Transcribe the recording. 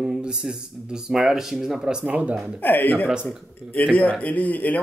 Um dos maiores times na próxima rodada. Na próxima temporada. Ele é.